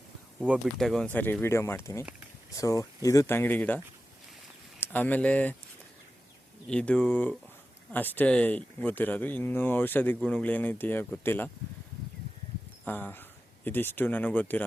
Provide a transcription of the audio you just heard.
ಹೂವು ಬಿಟ್ಟಾಗ ಒಂದು ಸರಿ ವೀಡಿಯೋ ಮಾಡ್ತೀನಿ. ಸೊ ಇದು ತಂಗಡಿ ಗಿಡ. ಆಮೇಲೆ ಇದು ಅಷ್ಟೇ ಗೊತ್ತಿರೋದು, ಇನ್ನು ಔಷಧಿ ಗುಣಗಳೇನಿದೆಯೋ ಗೊತ್ತಿಲ್ಲ. ಇದಿಷ್ಟು ನನಗೆ ಗೊತ್ತಿರೋ.